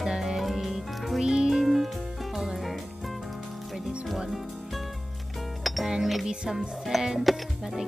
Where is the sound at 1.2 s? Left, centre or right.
Centre.